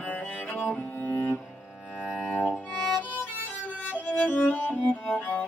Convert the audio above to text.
(no speech)